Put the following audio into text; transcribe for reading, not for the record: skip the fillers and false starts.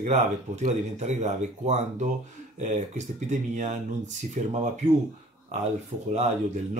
Grave, poteva diventare grave quando questa epidemia non si fermava più al focolaio del